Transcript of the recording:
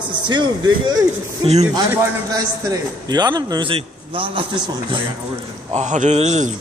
Too, nigga. I bought the vest today. You got him? Let me see. No, not this one. Oh, dude, this is.